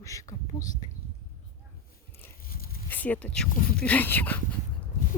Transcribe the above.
Кущ капусти. В сіточку, в дирочку.